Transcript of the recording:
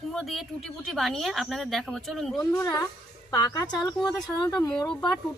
কুমড়ো দিয়ে টুটি ফুটি বানিয়ে আপনাদের দেখাবো। চলুন বন্ধুরা, পাকা চাল কুমড়োতে সাধারণত মোরব্বা টুটি।